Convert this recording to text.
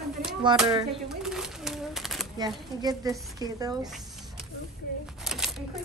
Water. Yeah, you get the Skittles. Okay.